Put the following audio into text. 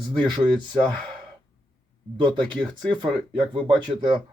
Знижується до таких цифр. Як ви бачите,